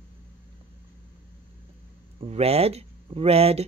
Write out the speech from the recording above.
Red, red,